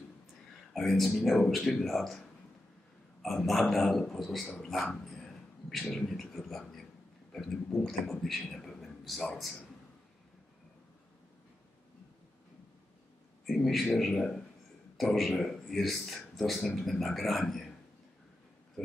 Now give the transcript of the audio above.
A więc minęło już tyle lat, a nadal pozostał dla mnie, myślę, że nie tylko dla mnie, pewnym punktem odniesienia, pewnym wzorcem. I myślę, że to, że jest dostępne nagranie, które